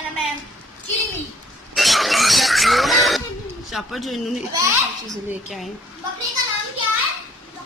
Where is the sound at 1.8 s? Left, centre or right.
Centre.